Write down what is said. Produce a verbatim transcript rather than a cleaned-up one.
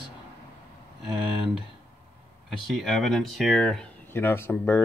And I see evidence here, you know, some birds.